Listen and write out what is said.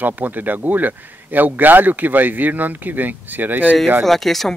Uma ponta de agulha é o galho que vai vir no ano que vem. Será esse galho. Eu ia falar que esse é um